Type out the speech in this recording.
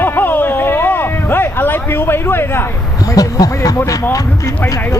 โอ้โห เฮ้ย อะไรปลิวไปด้วยน่ะ ไม่ได้มองเครื่องบินไปไหน.